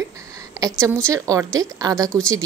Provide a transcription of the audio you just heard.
1 চামচের অর্ধেক আদা কুচি।